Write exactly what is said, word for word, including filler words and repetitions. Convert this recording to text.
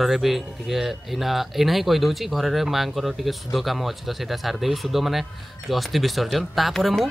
ଘରେ ବି ଟିକେ ଏଇନା ଏଇନା ହିଁ କହିଦେଉଛି, ଘରରେ ମାଆଙ୍କର ଟିକେ ସୁଧ କାମ ଅଛି, ତ ସେଇଟା ସାରିଦେବି। ସୁଧ ମାନେ ଯେଉଁ ଅସ୍ଥି ବିସର୍ଜନ। ତାପରେ ମୁଁ।